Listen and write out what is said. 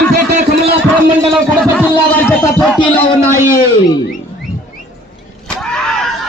పేట కమలాపురం మండలం కడప జిల్లా వారి జత పోటీలో ఉన్నాయి.